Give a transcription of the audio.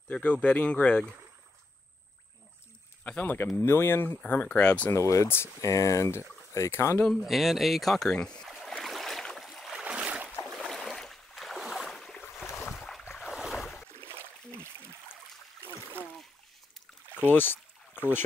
There go Betty and Greg. I found like a million hermit crabs in the woods and a condom and a cock ring. Coolest.